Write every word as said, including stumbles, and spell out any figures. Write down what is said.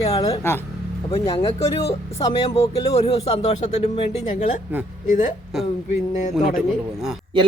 ആണ്. ആ. അപ്പം ഞങ്ങൾക്കൊരു സമയം പോക്കിലും ഒരു സന്തോഷത്തിനും വേണ്ടി ഞങ്ങൾ ഇത് ഉം, പിന്നെ തുടങ്ങി. മുന്നോട്ട് കൊണ്ടുപോകുന്നു. ആ.